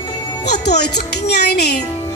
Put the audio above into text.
我都会足惊的呢。